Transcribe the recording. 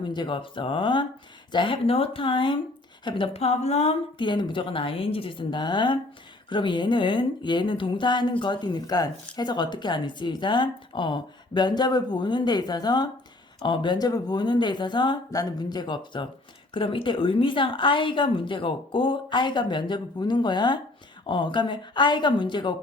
문제가 없어. 자, have no time, have no problem. 뒤에는 무조건 ing를 쓴다. 그러면 얘는 동사하는 것이니까 해석 어떻게 하니? 시작. 면접을 보는 데 있어서 나는 문제가 없어. 그럼 이때 의미상 I가 문제가 없고 I가 면접을 보는 거야. 그러면 I가 문제가 없고.